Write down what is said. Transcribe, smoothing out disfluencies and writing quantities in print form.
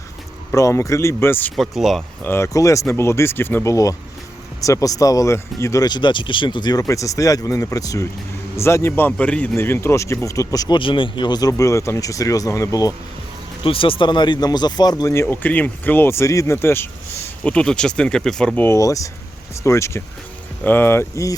В правому крилі без шпакла. Колес не було, дисків не було. Це поставили. І, до речі, датчики шин тут європейці стоять, вони не працюють. Задній бампер рідний, він трошки був тут пошкоджений, його зробили, там нічого серйозного не було. Тут вся сторона рідному зафарблені, окрім крило, це рідне теж. Отут от частинка підфарбовувалась, стоечки. І